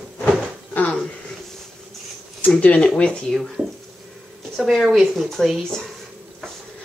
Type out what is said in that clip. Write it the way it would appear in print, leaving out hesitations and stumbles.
I'm doing it with you. So bear with me, please.